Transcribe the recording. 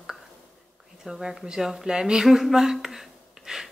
Ik weet wel waar ik mezelf blij mee moet maken.